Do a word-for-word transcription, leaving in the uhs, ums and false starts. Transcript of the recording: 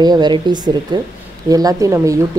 Varieties இருக்குது. எல்லாத்தையும் நம்ம யூடியூப்.